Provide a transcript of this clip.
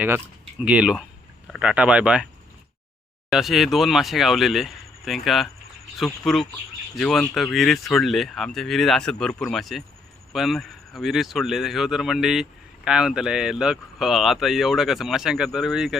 एका गेलो, tata bye bye. असे हे दोन मासे गावलेले, त्यांका सुखपूर्वक जिवंत विहिरीत सोडले. आमच्या विहिरीत असत भरपूर मासे, पण विहिरीत सोडले. ह्यो तर मंडळी काय म्हणताले लक आता एवढं कसं माशांका दरवेळी.